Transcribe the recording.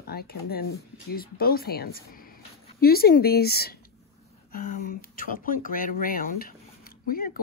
I can then use both hands. Using these 12-point grid round, we are